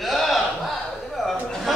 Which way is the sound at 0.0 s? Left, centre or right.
Centre.